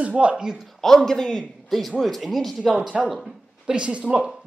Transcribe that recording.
I'm giving you these words and you need to go and tell them. But he says to them, look,